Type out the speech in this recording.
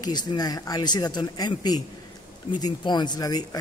Στην αλυσίδα των MP meeting points, δηλαδή.